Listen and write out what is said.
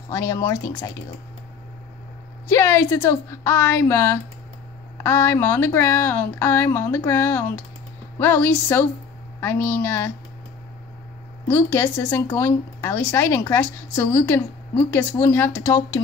Plenty of more things I do. Yay, said Soph. I'm on the ground. I'm on the ground. Well, at least Lucas isn't going, at least I didn't crash, so Lucas wouldn't have to talk to